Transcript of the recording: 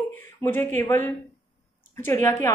मुझे केवल चिड़िया की।